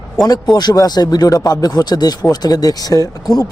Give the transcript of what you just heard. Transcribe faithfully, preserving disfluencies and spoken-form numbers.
অনেক প্রবাসী ভাই আছে, ভিডিওটা পাবলিক হচ্ছে, দেশ প্রবাস থেকে দেখছে, কোনো।